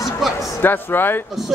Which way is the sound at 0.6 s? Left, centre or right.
Left.